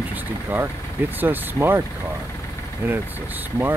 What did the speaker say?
Interesting car. It's a smart car, and it's a smart.